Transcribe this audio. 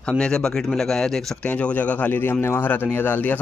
हमने इसे बकेट में लगाया, देख सकते हैं जो जगह खाली थी हमने वहाँ हरा धनिया डाल दिया।